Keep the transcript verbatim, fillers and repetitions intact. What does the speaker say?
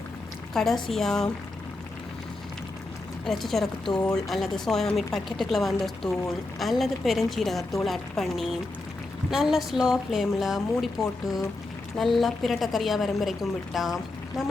கடைசியாக இறைச்சி சரக்கு தூள் அல்லது சோயா மீட் பக்கெட்டுக்குள்ளே வந்த தூள் அல்லது பெருஞ்சீரகத்தூள் ஆட் பண்ணி நல்லா ஸ்லோ ஃப்ளேமில் மூடி போட்டு நல்லா பிரட்டை கறியாக வரும் வரைக்கும் விட்டால் நம்ம.